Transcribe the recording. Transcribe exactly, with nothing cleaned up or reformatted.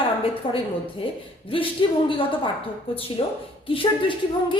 আম্বেদকরের মধ্যে দৃষ্টিভঙ্গিগত পার্থক্য ছিল। কিসের দৃষ্টিভঙ্গি?